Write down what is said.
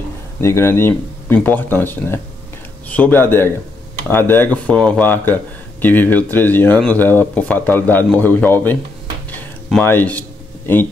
De grande importância, né? Sobre a Adega. A Adega foi uma vaca que viveu 13 anos, ela por fatalidade morreu jovem, mas em